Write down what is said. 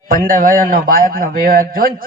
15 વર્ષનો બાળકનો વ્યવહાર જો ને.